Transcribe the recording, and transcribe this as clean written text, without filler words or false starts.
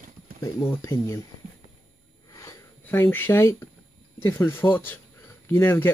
Make more opinion. Same shape, different foot. You never get